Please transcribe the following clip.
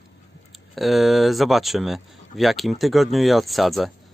Zobaczymy, w jakim tygodniu je odsadzę.